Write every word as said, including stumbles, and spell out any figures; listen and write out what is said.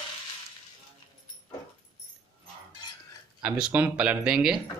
अब इसको हम पलट देंगे।